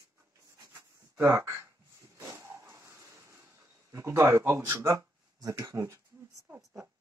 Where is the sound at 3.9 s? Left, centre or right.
Right.